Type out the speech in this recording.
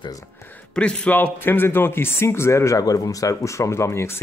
Certeza. Por isso, pessoal, temos então aqui 5-0. Já agora vou mostrar os cromos da manhã que.